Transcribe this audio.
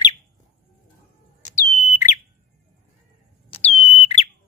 (no speech)